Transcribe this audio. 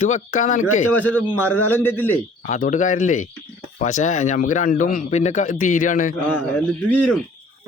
വെക്കാൻ എനിക്ക്. പക്ഷെ മറുതലം തെറ്റില്ലേ? അതോട് കാര്യല്ലേ. പക്ഷെ നമുക്ക് രണ്ടും പിന്നെ തീരാണ്. ആ, എന്നിട്ട് തീരും.